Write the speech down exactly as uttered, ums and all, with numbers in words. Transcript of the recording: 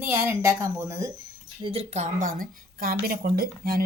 ഇന്ന് ഞാൻ ഉണ്ടാക്കാൻ പോകുന്നത് ഇതൊരു കാമ്പാണ്. കാമ്പിനെ കൊണ്ട് ഞാൻ.